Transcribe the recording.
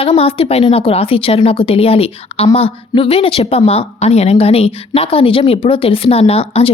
సగం ఆస్తి పైన నాకు రాసి ఇచ్చారు, నాకు తెలియాలి. అమ్మా నువ్వేనా చెప్పమ్మా అని అనగానే నాకు ఆ నిజం ఎప్పుడో తెలుసు నాన్న అని.